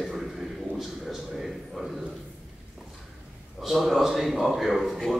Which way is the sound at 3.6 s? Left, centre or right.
Centre.